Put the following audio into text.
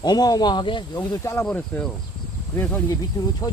어마어마하게 여기서 잘라버렸어요. 그래서 이제 밑으로 쳐.